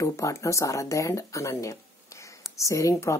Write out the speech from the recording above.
Two partners, Aradhya and Ananya. Sharing profit.